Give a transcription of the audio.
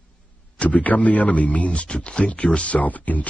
To become the enemy means to think yourself into